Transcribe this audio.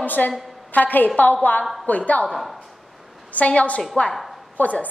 生，它可以包括鬼道的山妖水怪，或者。